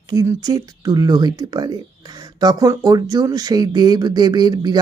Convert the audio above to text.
কিঞ্চিৎ তুল্য হইতে পারে। তখন অর্জুন সেই দেবদেবের।